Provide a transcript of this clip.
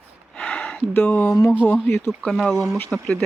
До мого YouTube каналу можна прийти.